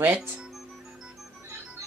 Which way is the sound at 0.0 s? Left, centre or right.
Right.